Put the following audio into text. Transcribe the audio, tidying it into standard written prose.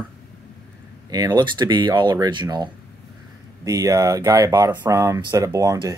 And it looks to be all original. The guy I bought it from said it belonged to